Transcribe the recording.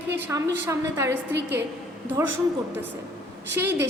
স্বামীর সামনে তার স্ত্রীকে ধর্ষণ করতেছে, সেই দেশে।